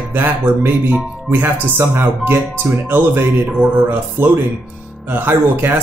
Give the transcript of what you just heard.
That, where maybe we have to somehow get to an elevated or a floating Hyrule Castle.